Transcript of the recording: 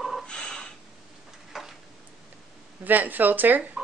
Vent filter.